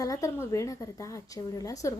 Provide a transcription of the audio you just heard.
चला तर मग वेळ न करता आजच्या व्हिडिओला सुरुवात.